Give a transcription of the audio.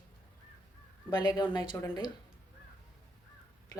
భలేగా ఉన్నాయి చూడండి. ఇట్లా.